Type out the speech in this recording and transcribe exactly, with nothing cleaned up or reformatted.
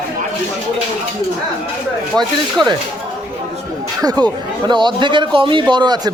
পঁয়ত্রিশ করে, মানে অর্ধেকের কমই বড় আছে।